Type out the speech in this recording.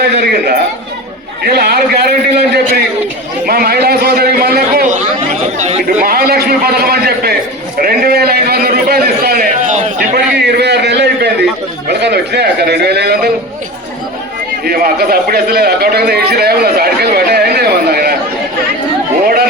జరిగిందా? ఇలా 6 గ్యారంటీలు అని చెప్పి మా మహిళా సోదరి మళ్ళకు ఇటు మహాలక్ష్మి పథకం అని చెప్పి 2500 రూపాయలు ఇస్తానే. ఇప్పటికి 26 నెలలు అయిపోయింది. వాళ్ళకన్నా వచ్చినాయి అక్క 2500? ఈ మా అక్క సప్పుడు ఎత్తలేదు. అకౌంట్ వేసి ఏమన్నా సాడికెళ్ళి పడ్డాయండి ఏమన్నా? ఓడ.